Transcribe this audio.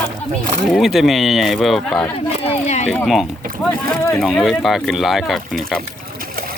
โอ้ยแต่แม่ใหญ่ๆเว้ยปลา เด็กมอง พี่น้องเอ้ยปลาขึ้นหลายครับนี่ครับ